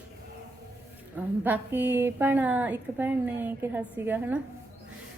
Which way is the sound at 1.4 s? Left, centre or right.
Centre.